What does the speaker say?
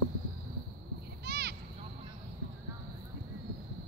Get it back.